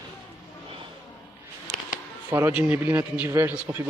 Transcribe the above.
Farol de neblina tem diversas configurações.